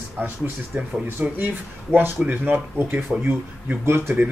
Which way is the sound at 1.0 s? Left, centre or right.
Right.